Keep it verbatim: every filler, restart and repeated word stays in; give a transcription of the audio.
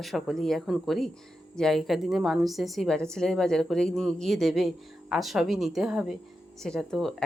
সকলেই এখন করি যে আগেকার দিনে মানুষের সেই বেটা ছেলে বাজার করে নিয়ে গিয়ে দেবে আর সবই নিতে হবে, সেটা তো।